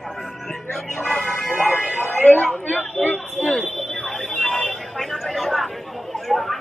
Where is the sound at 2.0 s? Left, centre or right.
Left.